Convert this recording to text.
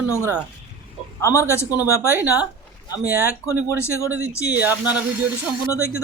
নোংরা। আমার কাছে কোনো ব্যাপারই না, আমি এক্ষুনি পরিষ্কার করে দিচ্ছি। আপনারা ভিডিওটি সম্পূর্ণ দেখতে।